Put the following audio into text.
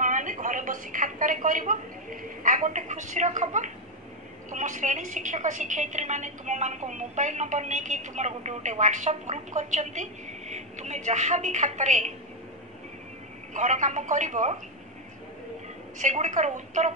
ମାନେ ଘରେ ବସି ଖାତାରେ କରିବ। ଆଉ ଗୋଟେ ଖୁସିର ଖବର, ତୁମ ଶ୍ରେଣୀ ଶିକ୍ଷକ ଶିକ୍ଷୟିତ୍ରୀ ମାନେ ତୁମମାନଙ୍କ ମୋବାଇଲ ନମ୍ବର ନେଇକି ତୁମର ଗୋଟେ ଗୋଟେ ହ୍ୱାଟ୍ସଅପ୍ ଗ୍ରୁପ୍ କରିଛନ୍ତି। ତୁମେ ଯାହା ବି ଖାତାରେ ଘର କାମ କରିବ, ସେଗୁଡ଼ିକର ଉତ୍ତର।